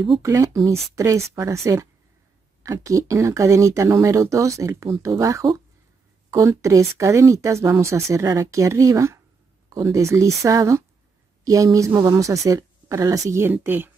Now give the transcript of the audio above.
Bucle, mis 3 para hacer aquí en la cadenita número 2 el punto bajo. Con 3 cadenitas vamos a cerrar aquí arriba con deslizado y ahí mismo vamos a hacer para la siguiente.